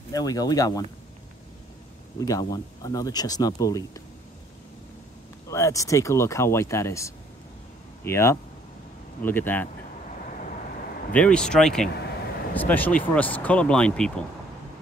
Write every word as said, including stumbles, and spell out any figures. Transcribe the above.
There we go, we got one. We got one. Another chestnut bolete. Let's take a look how white that is. Yep. Look at that. Very striking, especially for us colorblind people.